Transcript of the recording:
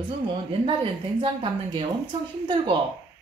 요즘은 옛날에는 된장 담는 게 엄청 힘들고.